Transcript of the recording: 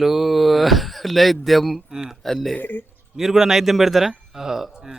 నైద్యం అన్నీ. మీరు కూడా నైవేద్యం పెడతారా?